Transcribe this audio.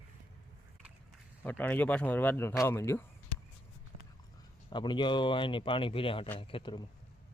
અટાણે જો પાછું વાદળું થવા માંડ્યું. આપણે જો અહીં પાણી ભીર્યા હટાણે ખેતરોમાં.